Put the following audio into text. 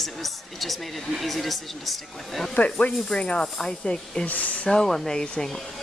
It just made it an easy decision to stick with it. But what you bring up, I think, is so amazing.